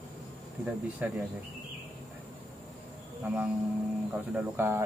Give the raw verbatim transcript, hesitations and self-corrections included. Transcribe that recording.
Tidak bisa dia guys. Memang kalau sudah luka.